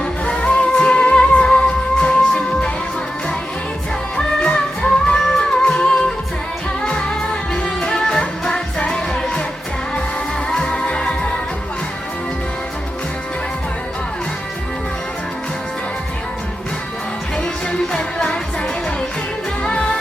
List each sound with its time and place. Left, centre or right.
0.3 s music: left
4.4 s music: left
10.5 s music: left
17.7 s music: left
19.6 s music of asia: left